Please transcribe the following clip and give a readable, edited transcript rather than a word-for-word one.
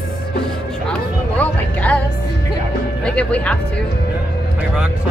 Travel the world, I guess. Like if we have to.